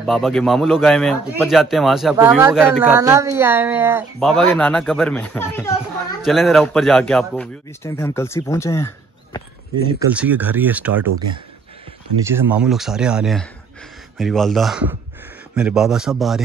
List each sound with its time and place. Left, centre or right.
0.0 s a man's voice: centre
9.9 s a man's voice: centre
12.3 s a man's voice: centre